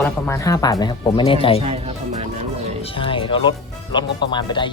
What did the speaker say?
ละประมาณ 5 บาทไหมครับ ผมไม่แน่ใจ ใช่ครับประมาณนั้นเลย ใช่เราลดงบประมาณไปได้